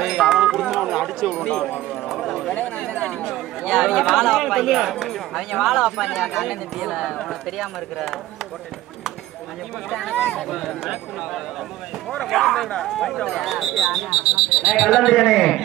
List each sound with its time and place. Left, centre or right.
0.0 s a sound: centre
0.3 s music: centre
1.4 s speech: centre
1.7 s speech: centre
2.9 s speech: left
3.3 s speech: centre
10.5 s speech: centre